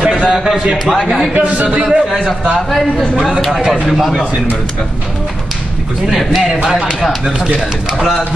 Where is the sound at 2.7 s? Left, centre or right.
Centre.